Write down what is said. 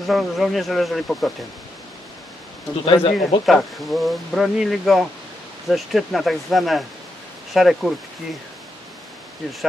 Żołnierze leżeli pokotem. Tutaj obok? Tak, bo bronili go ze Szczytna tak zwane szare kurtki.